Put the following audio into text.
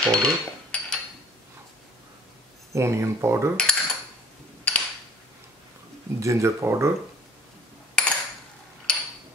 Powder, onion powder, ginger powder.